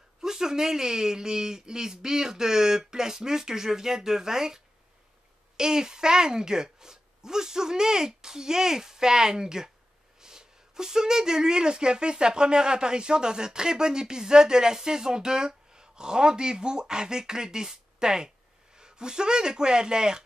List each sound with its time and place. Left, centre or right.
0.2 s speech: centre
5.6 s speech: centre